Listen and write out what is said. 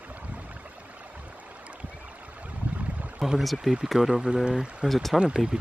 Oh, there's a baby goat over there. There's a ton of baby